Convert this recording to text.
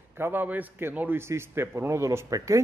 Cada vez que no lo hiciste por uno de los pequeños,